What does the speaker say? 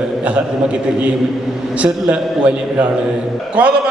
യാഥാർത്ഥ്യമാക്കി തീർക്കുകയും സിറിൽ വലിയ ഒരാൾ.